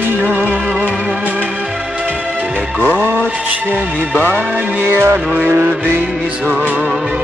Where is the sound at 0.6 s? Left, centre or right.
Right.